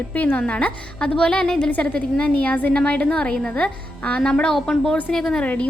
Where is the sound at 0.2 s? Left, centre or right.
Left; by 5.4 s centre.